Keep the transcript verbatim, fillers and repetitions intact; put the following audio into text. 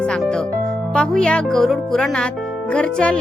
सांगतं. पाहूया गरुड पुराणात घरच्या.